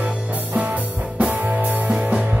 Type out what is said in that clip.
(no speech)